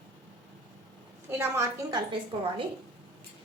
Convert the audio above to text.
ఇలా మార్కింగ్ కలిపేసుకోవాలి.